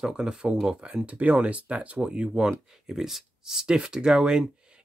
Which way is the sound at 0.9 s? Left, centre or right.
Right.